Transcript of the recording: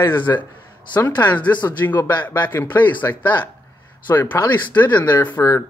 Is that sometimes this will jingle back in place like that. So it probably stood in there for